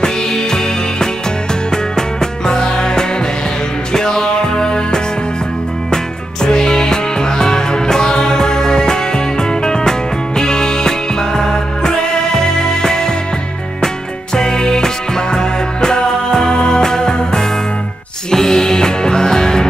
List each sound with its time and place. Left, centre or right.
0.0 s music: left
6.4 s music: left
14.3 s music: left